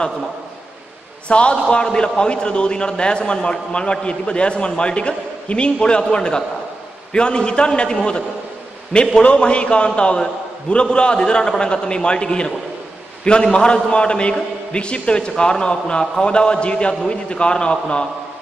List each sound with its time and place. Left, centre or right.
1.3 s a man's voice: left